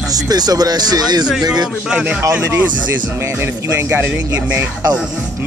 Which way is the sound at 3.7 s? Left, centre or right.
Right.